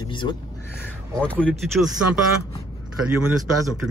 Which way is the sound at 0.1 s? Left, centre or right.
Centre.